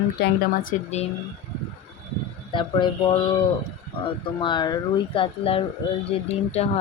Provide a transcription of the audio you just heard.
ট্যাংরা মাছের ডিম, তারপরে বড় তোমার রুই কাতলার যে ডিমটা হয়।